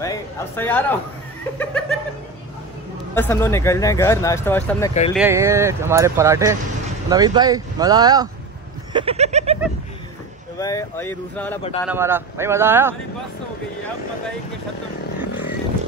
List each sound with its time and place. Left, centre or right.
0.0 s speech: centre
1.6 s a sound: centre
3.2 s speech: centre
5.1 s speech: centre
10.6 s speech: centre
11.8 s speech: centre